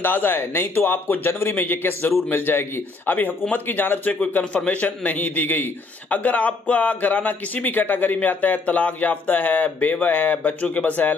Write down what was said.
अंदाजा है, नहीं तो आपको जनवरी में ये किस्त जरूर मिल जाएगी। अभी हुकूमत की जानिब से कोई कंफर्मेशन नहीं दी गई। अगर आपका घराना किसी भी कैटेगरी में आता है, तलाक याफ्ता है, बेवा है, बच्चों के मसाइल।